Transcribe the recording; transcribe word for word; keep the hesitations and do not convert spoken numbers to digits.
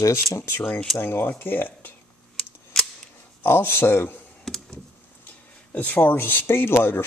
Resistance or anything like that. Also, as far as the speed loader